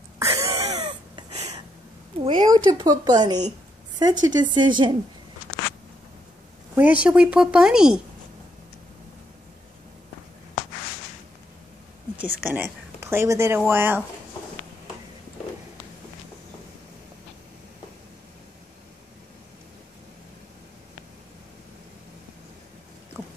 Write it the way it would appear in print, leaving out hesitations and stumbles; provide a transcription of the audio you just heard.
Where to put Bunny? Such a decision. Where should we put Bunny? I'm just gonna play with it a while.